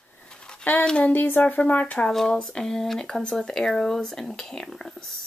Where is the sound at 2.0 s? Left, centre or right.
Centre.